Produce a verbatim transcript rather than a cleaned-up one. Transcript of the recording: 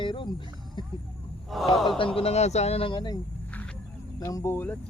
Meron. Papalitan ko na nga sana ng ano eh. Ng bolat.